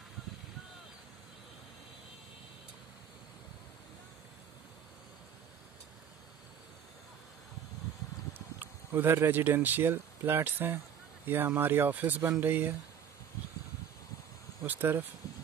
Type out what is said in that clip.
उधर residential plots हैं। यह हमारी ऑफिस बन रही है उस तरफ।